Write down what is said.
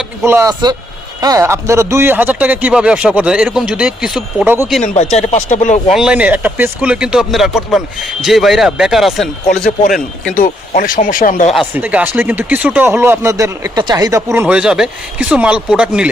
গুলো আছে। হ্যাঁ, আপনারা 2000 টাকা কীভাবে ব্যবসা করতেন? এরকম যদি কিছু প্রোডাক্টও কিনেন ভাই, 4-5টা বলে অনলাইনে একটা পেজ খুলে কিন্তু আপনারা করতে পারেন। যে ভাইরা বেকার আছেন, কলেজে পড়েন, কিন্তু অনেক সমস্যা আমরা আছি, থেকে আসলে কিন্তু কিছুটা হলেও আপনাদের একটা চাহিদা পূরণ হয়ে যাবে কিছু মাল প্রোডাক্ট নিলে।